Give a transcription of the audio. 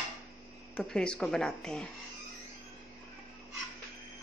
तो फिर इसको बनाते हैं।